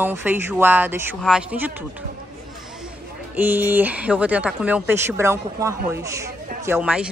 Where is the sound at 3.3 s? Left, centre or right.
Centre.